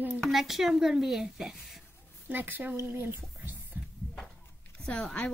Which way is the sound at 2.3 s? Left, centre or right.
Right.